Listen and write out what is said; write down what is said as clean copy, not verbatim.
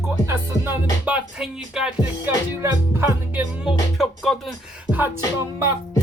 애써 나는 마탱이 갈 때까지 랩하는 게 목표거든. 하지만.